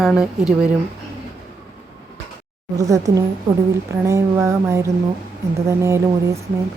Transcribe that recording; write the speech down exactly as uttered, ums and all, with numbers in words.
ഇരുവരും. സൗഹൃദത്തിന് ഒടുവിൽ പ്രണയ വിവാഹമായിരുന്നു. എന്തുതന്നെയായാലും ഒരേ സമയം.